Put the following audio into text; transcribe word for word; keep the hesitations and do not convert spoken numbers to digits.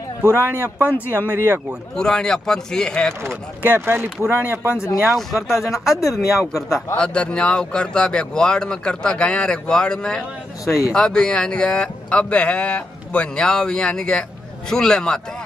पुरानिया पंच ही हमें रिया कौन? पुरानिया पंच ही है कौन? क्या पहली पुरानिया पंच न्याय करता जना अदर न्याय करता? अदर न्याय करता बे ग्वाड़ में करता, गया रे ग्वाड़ में। सही है। अब यानी के अब है वो न्याय यानी के चूल्हे माते।